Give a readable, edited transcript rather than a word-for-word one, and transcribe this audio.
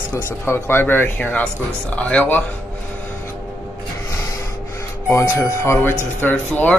Oskaloosa Public Library here in Oskaloosa, Iowa. Going all the way to the third floor.